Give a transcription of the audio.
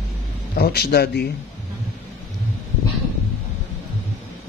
Ouch, Daddy.